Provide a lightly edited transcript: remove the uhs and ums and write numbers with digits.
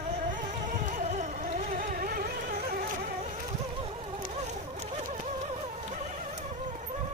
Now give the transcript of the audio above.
(no speech)